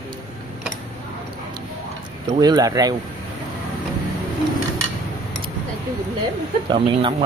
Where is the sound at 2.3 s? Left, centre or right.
Centre.